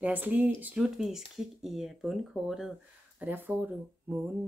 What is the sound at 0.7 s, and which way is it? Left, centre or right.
Speech, centre.